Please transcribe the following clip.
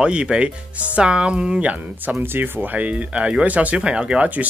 可以俾三人，甚至乎係如果有小朋友嘅話，住。